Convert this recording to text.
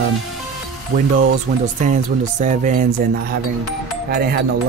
Windows, Windows 10s, Windows 7s, and I didn't have no